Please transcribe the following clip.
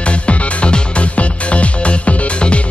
(no speech)